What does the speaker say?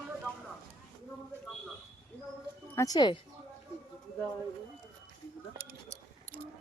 আছে।